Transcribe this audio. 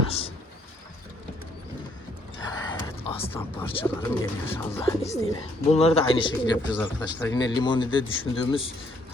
Evet, aslan parçalarım geliyor Allah'ın izniyle. Bunları da aynı şekilde yapacağız arkadaşlar. Yine limonide düşündüğümüz.